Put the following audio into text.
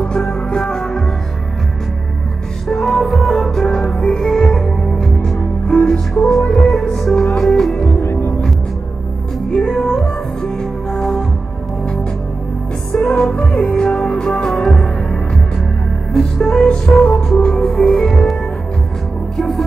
Para trás o que estava para vir, para escolher só eu. E eu afinal sabia amar, mas deixou por vir o que eu.